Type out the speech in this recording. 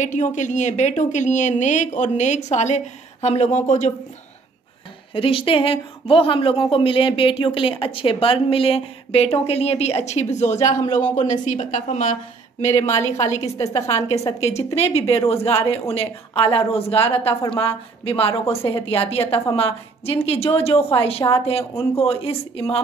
बेटियों के लिए, बेटों के लिए नेक और नेक साले हम लोगों को जो रिश्ते हैं वो हम लोगों को मिले, बेटियों के लिए अच्छे बर मिले, बेटों के लिए भी अच्छी ज़ोजा हम लोगों को नसीब अता फरमा। मेरे मालिक खालिक इस दस्तरखान के सदक़े जितने भी बेरोज़गार हैं उन्हें आला रोज़गार अता फरमा, बीमारों को सेहत याबी अता फरमा, जिनकी जो जो ख्वाहिशात हैं उनको इस इमाम।